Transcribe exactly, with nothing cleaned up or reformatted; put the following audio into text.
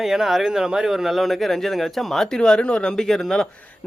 ஏன்னா அரவிந்தன் மாதிரி ஒரு நல்லவனுக்கு ரஞ்சிதம் கிடைச்சா மாத்திடுவாருன்னு ஒரு நம்பிக்கை இருந்தாலும்.